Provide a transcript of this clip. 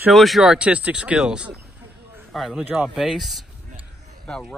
Show us your artistic skills. All right, let me draw a base. About